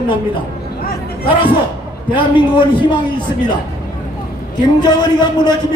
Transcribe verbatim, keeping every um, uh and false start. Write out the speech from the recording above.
납니다. 따라서 대한민국은 희망이 있습니다. 김정은이가 무너지면.